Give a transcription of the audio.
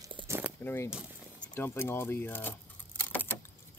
I'm going to be dumping all the